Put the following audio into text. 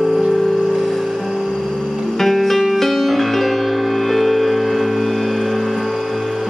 (no speech)